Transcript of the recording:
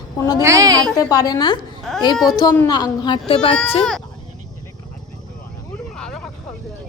কোনোদিনও হাঁটতে পারে না, এই প্রথম না হাঁটতে পারছে।